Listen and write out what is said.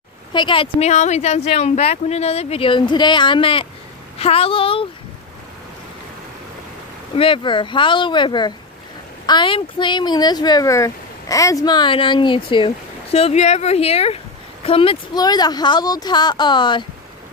Hey guys, it's me, Halloween Down, I'm back with another video, and today I'm at Hollow River. Hollow River. I am claiming this river as mine on YouTube. So if you're ever here, come explore the Hollow Top.